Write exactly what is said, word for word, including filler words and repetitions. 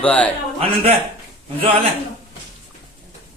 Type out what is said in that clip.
ભાઈ. આનંદભાઈ, જો હાલે.